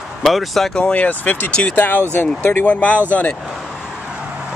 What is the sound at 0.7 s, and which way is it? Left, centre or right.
Speech, left.